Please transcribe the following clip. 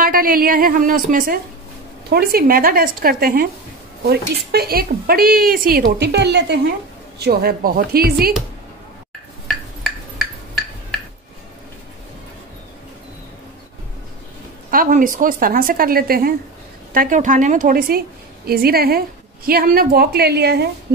आटा ले लिया है हमने, उसमें से थोड़ी सी मैदा डस्ट करते हैं और इस पे एक बड़ी सी रोटी बेल लेते हैं, जो है बहुत ही इजी। अब हम इसको इस तरह से कर लेते हैं ताकि उठाने में थोड़ी सी इजी रहे। ये हमने वॉक ले लिया है।